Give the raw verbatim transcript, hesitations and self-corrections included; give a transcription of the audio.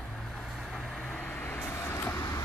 (no speech)